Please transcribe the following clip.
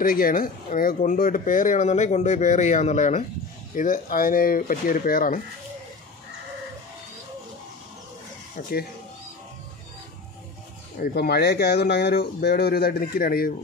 ഇട്ടിരിക്കുകയാണ്. നിങ്ങൾ കൊണ്ടുപോയിട്ട് പെയർ ചെയ്യണമെന്നുണ്ടെങ്കിൽ കൊണ്ടുപോയി പെയർ ചെയ്യാന്നുള്ളതാണ്. ഇത് അതിന് പറ്റിയൊരു പെയറാണ്. ഓക്കെ, ഇപ്പം മഴയൊക്കെ ആയതുകൊണ്ട് അങ്ങനെ ഒരു ബേഡ് ഒരു ഇതായിട്ട് നിൽക്കുകയാണ്. ഈ